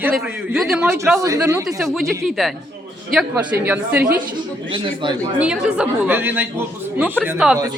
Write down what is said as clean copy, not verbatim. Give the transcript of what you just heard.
Люди мають право звернутися в будь-який день. Як ваше ім'я? Сергій? Ви не знаєте. Ні, я вже забула. Ви навіть мого Ну, представтесь.